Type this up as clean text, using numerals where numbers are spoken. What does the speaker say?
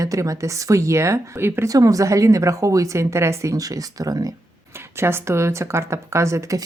Отримати своє, і при цьому взагалі не враховуються інтереси іншої сторони. Часто ця карта показує таке.